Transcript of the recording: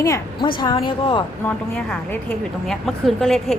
เนี่ยเมื่อเช้าเนี่ยก็นอนตรงเนี้ยค่ะเละเทะอยู่ตรงเนี้ยเมื่อคืนก็เละเทะ